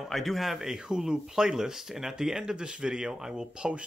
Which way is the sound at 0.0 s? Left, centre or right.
Centre.